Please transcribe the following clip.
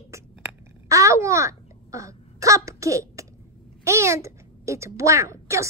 I want a cupcake, and it's brown, just